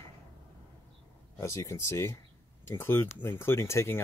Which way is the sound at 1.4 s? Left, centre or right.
Left.